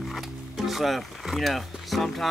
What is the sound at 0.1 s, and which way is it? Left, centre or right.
Speech, centre.